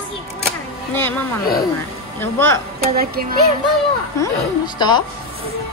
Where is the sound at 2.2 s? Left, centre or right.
Centre.